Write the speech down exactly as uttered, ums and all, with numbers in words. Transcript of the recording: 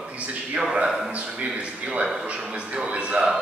Тысяч евро не сумели сделать то, что мы сделали за.